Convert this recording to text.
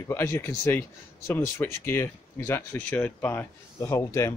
But as you can see, some of the switchgear is actually shared by the whole Danelaw